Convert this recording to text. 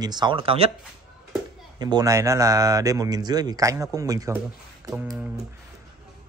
1.600 là cao nhất. Nhưng bộ này nó là D1500 vì cánh nó cũng bình thường thôi, không.